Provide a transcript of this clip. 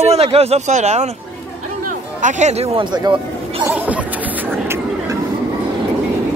The one that goes upside down? I don't know. I can't do ones that go up. What the frick?